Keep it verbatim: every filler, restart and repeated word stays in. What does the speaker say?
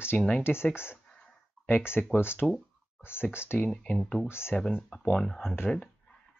sixteen ninety-six, x equals to sixteen into seven upon hundred.